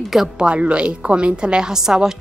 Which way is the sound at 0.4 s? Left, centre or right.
Right.